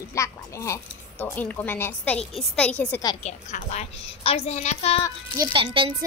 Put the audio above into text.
Black वाले हैं, तो इनको मैंने इस तरीके से करके रखा हुआ है। और जहना का ये पेन।